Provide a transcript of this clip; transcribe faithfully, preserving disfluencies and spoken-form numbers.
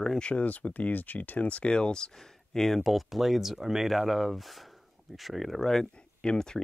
Inches with these G ten scales, and both blades are made out of, make sure I get it right, M three.